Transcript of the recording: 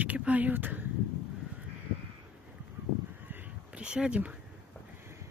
Поют. Присядем.